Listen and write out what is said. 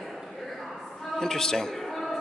Interesting.